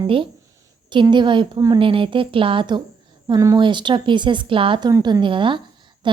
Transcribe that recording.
కింది వైపు నేనైతే క్లాత్, మనము extra pieces cloth ఉంటుంది కదా,